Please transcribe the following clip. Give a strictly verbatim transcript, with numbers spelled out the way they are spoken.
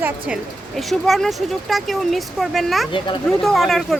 যাচ্ছেন। এই সুবর্ণ সুযোগটা কেউ মিস করবেন না, দ্রুত অর্ডার করবেন।